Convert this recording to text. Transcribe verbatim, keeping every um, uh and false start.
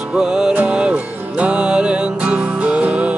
But I will not interfere.